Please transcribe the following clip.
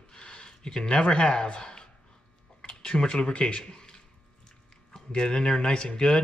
You can never have too much lubrication. Get it in there nice and good.